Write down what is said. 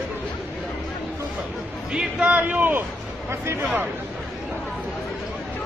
Вітаю! Спасибі вам!